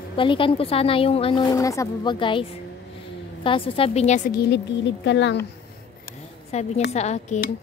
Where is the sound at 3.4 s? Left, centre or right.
Left.